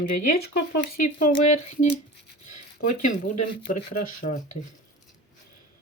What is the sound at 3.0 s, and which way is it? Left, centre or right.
Speech, left.